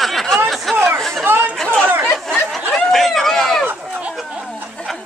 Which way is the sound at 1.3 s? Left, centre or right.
Right.